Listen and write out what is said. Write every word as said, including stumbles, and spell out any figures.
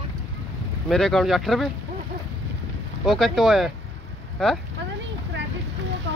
मेरे अकाउंट च अट्ठ रपेऽ। ओह् कित्थों आया है? पता नहीं, credit to.